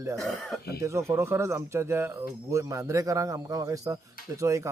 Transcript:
आसा आनी तेचो खरोखरच आमच्या ज्या गोंय मांद्रेकारांक आमकां म्हाका दिसता तेचो एक.